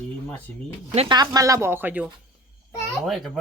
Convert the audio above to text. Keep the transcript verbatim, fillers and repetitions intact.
มาสิมี ในตับมันเราบอกข่อยอยู่ โอ้ยก็